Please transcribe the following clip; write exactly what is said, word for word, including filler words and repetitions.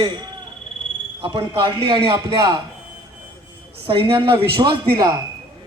आपण काढली आणि आपल्या सैन्यांना विश्वास दिला.